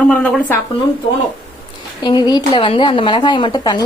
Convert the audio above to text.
இருந்தால் கூட சாப்பிடணும்னு தோணும். எங்கள் வீட்டில் வந்து அந்த மிளகாயை மட்டும் தனியாக.